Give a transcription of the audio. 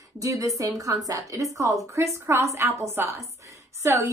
do the same concept. It is called Crisscross Applesauce. So